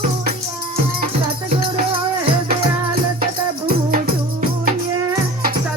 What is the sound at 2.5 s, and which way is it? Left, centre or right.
Music, right.